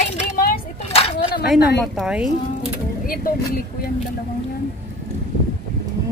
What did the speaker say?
Ay, hindi, Mars. Ito yung ano, namatay. Ay, namatay? Oo. Ito, bili ko yan. Dalawang yan.